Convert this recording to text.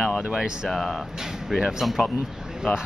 Otherwise, we have some problem.